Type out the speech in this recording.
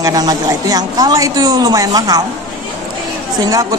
Langganan majalah itu yang kala itu lumayan mahal, sehingga aku